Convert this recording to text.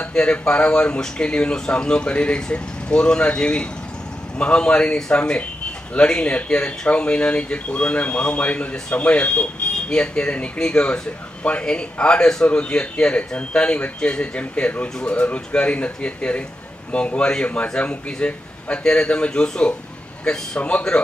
અત્યારે પારાવાર મુશ્કેલીઓનો સામનો કરી રહી છે. કોરોના જેવી મહામારીની સામે લડીને અત્યારે 6 મહિનાની જે કોરોના મહામારીનો જે સમય હતો એ અત્યારે નીકળી ગયો છે, પણ એની આડઅસરો જે અત્યારે જનતાની વચ્ચે છે, જેમ કે રોજગારી નથી, અત્યારે મોંઘવારીએ માઝા મૂકી છે. અત્યારે તમે જોશો કે સમગ્ર